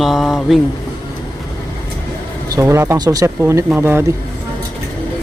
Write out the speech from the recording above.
Wing. So wala pang sulset punit mga buddy.